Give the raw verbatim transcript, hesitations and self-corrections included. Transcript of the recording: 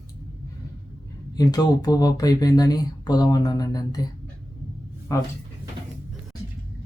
ఇంట్లో ఉప్పు పప్పు అయిపోయిందని పోదామన్నానండి, అంతే.